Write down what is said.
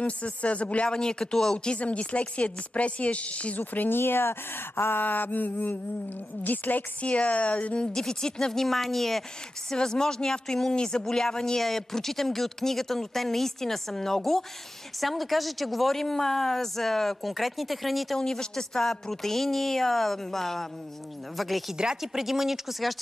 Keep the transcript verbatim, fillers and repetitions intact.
С заболявания като аутизъм, дислексия, диспресия, шизофрения, а, дислексия, дефицит на внимание, всевъзможни автоимунни заболявания. Прочитам ги от книгата, но те наистина са много. Само да кажа, че говорим а, за конкретните хранителни вещества, протеини, а, а, въглехидрати преди мъничко. Сега ще